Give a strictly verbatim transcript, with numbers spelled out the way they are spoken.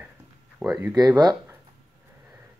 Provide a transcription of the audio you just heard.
What, you gave up?